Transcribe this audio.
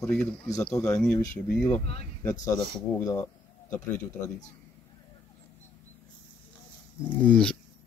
Koridu, iza toga je nije više bilo, eto sad ako Bog da pređe u tradiciju.